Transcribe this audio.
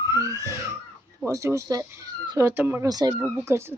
Terima kasih, Ustaz. Sebab tamatkan saya berbuka.